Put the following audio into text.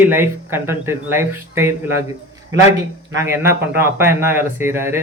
Life content, life style vlogging. நாங்கள் என்ன பண்ணுறோம், அப்பா என்ன வேலை செய்கிறாரு.